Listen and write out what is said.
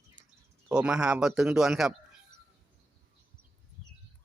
โทรมาหาบ่าวตึงด่วนครับ